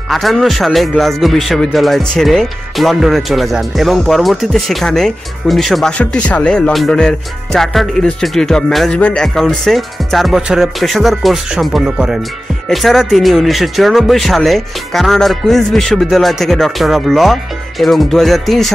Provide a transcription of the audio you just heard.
58 সালে গ্লাসগো বিশ্ববিদ্যালয় ছেড়ে লন্ডনে চলে যান এবং পরবর্তীতে সেখানে 1962 সালে লন্ডনের chartered institute of management অ্যাকাউন্টসে 4 বছরের পেশাদার কোর্স সম্পন্ন করেন। এছাড়া তিনি 1994 সালে কানাডার কুইন্স বিশ্ববিদ্যালয় থেকে doctor of law এবং 2003।